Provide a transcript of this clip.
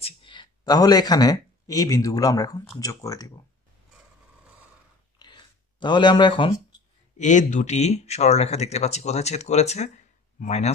তাহলে এখানে এই বিন্দুগুলো আমরা এখন যোগ করে দিব। তাহলে আমরা এখন এই দুটি সরলরেখা দেখতে পাচ্ছি কোথায় ছেদ করেছে, মাইনাস।